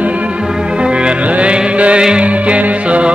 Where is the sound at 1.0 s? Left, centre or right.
Right.